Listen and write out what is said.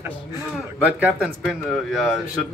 But Captain Spin, yeah, should.